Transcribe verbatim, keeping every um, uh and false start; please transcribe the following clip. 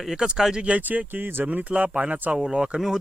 एकच काळजी घ्यायची आहे की जमिनीतला पाण्याचा ओलावा कमी होऊ.